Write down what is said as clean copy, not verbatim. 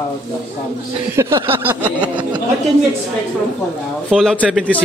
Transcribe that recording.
What can we expect from Fallout? Fallout 76.